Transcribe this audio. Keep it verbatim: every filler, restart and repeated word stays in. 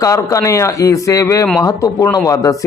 ಕಾರ್ಖಾನೆಯ ಈ ಸೇವೆ ಮಹತ್ವಪೂರ್ಣವಾದ.